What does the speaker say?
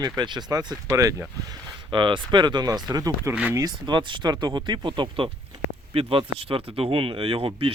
5,16 передня. Спереду у нас редукторний міст 24-го типу, тобто під 24 двигун його більш.